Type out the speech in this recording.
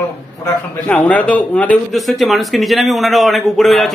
Production বেশি। না, ওনারা তো ওনাদের উদ্দেশ্য হচ্ছে মানুষকে নিচে নামিয়ে ওনারা অনেক উপরে যাওয়ার।